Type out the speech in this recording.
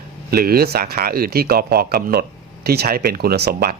หรือสาขาอื่นที่กพกำหนดที่ใช้เป็นคุณสมบัติ